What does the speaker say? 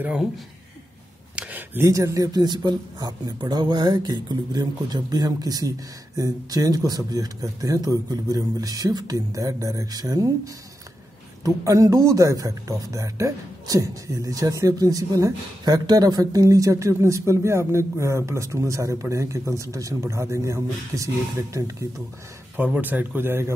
रहा हूँ। ली Chatelier principal आपने पढ़ा हुआ है कि इक्विलिब्रियम को जब भी हम किसी चेंज को सब्जेक्ट करते हैं तो equilibrium will shift in that direction to undo the effect of that change. ये ली चैटलियर प्रिंसिपल है। Factor affecting Le Chatelier principle भी आपने +2 में सारे पढ़े हैं कि कंसंट्रेशन बढ़ा देंगे हम किसी एक रिएक्टेंट की तो फॉरवर्ड साइड को जाएगा।